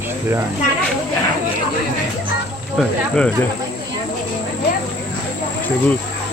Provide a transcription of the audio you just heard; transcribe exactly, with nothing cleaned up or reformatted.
İşte yani. Evet, böyle. İşte bu.